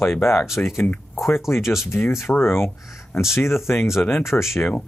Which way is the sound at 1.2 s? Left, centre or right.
Centre.